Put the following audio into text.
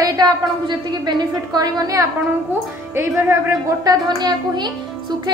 ଏଇଟା ଆପଣଙ୍କୁ ଯେତିକି ବେନିଫିଟ୍ କରିବନି, ଆପଣଙ୍କୁ ଏଇଭଳି ଭାବରେ ଗୋଟା ଧନିଆକୁ ହିଁ ଶୁଖେଇ।